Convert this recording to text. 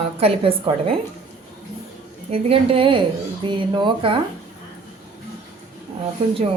కలిపేసుకోవడమే. ఎందుకంటే ఇది నూక కొంచెం.